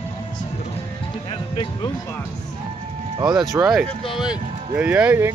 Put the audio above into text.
It has a big boom box. Oh, that's right. Keep going. Yeah.